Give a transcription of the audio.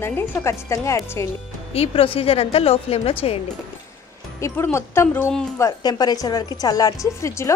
So ఖచ్చితంగా add చేయండి. ఈ ప్రొసీజర్ అంతా లో ఫ్లేమ్లో చేయండి. ఇప్పుడు మొత్తం రూమ్ టెంపరేచర్ వరకు చల్లార్చి ఫ్రిడ్జ్లో.